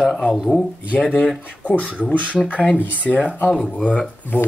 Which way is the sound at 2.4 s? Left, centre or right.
Left.